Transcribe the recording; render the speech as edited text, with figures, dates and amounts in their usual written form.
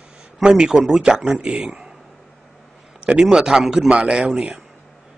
ไม่มีคนรู้จักนั่นเอง แต่นี้เมื่อทำขึ้นมาแล้วเนี่ย